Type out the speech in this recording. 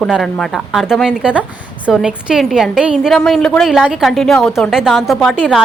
అనమాట. అర్థమైంది కదా. సో నెక్స్ట్ ఏంటి అంటే ఇందిరమ్మ ఇండ్లు కూడా ఇలాగే కంటిన్యూ అవుతూ ఉంటాయి. దాంతోపాటు ఈ